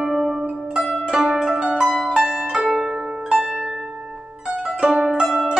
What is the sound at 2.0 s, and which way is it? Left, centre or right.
Pizzicato, centre.